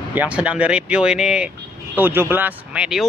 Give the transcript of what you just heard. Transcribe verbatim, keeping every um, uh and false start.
Yang sedang direview ini tujuh belas medium.